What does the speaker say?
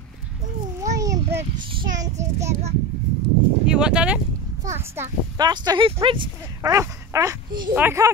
You what, darling? Faster. Faster hoof prints. I can't.